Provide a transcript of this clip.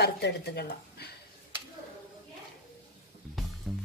வறுத்து எடுத்துக்கலாம்.